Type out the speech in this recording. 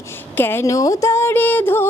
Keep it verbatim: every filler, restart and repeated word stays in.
কেন তারে।